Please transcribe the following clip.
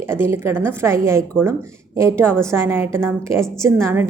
അതിൽ കിടന്ന് ഫ്രൈ ആയിക്കോളും. ഏറ്റവും അവസാനമായിട്ട് നമുക്ക് എച്ച് എന്നാണ്.